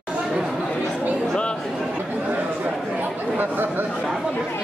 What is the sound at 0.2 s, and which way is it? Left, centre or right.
Chatter, centre.